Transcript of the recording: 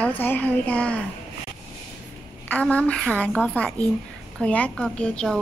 仔去㗎。啱啱行過發現佢有一個叫做。